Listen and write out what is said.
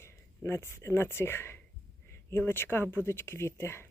На цих гілочках будуть квіти.